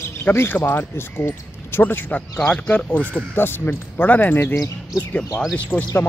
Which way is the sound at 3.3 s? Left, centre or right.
Left.